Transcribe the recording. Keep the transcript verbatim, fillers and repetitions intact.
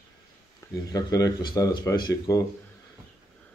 Jer kako je rekao starac Pajsije, ko